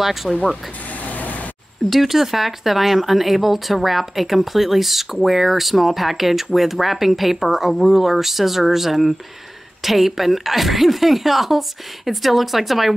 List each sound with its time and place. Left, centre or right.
0.0 s speech: centre
1.0 s vehicle: left
1.9 s speech: centre